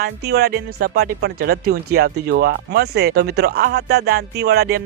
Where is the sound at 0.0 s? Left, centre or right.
Right.